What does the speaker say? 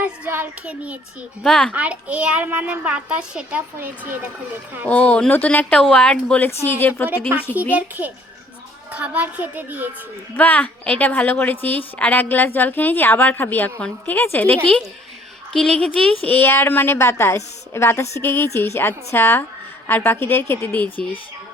জল খেয়ে নিয়েছি। বাহ। আর এয়ার মানে বাতাস, সেটা পড়েছি, এই দেখো লেখা আছে। ও, নতুন একটা ওয়ার্ড বলেছি যে তারপরে প্রতিদিন শিখবি। পাখিদের খাবার খেতে দিয়েছি। বাহ, এটা ভালো করেছিস। আর এক গ্লাস জল খেয়ে নিয়েছি, আবার খাবি এখন, ঠিক আছে? দেখি কি লিখেছিস। এয়ার মানে বাতাস, বাতাস শিখে গেছিস। আচ্ছা, আর পাখিদের খেতে দিয়েছিস।